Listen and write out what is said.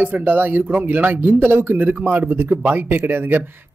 ஃப்ரெண்டாக தான் இருக்கணும். இல்லைனா இந்த அளவுக்கு நெருக்கமாக ஆடுவதற்கு வாய்ப்பே கிடையாதுங்க.